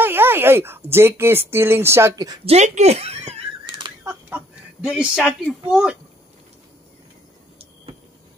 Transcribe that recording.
Hey, hey, hey. JK stealing Shaki. JK! There is Shaki food.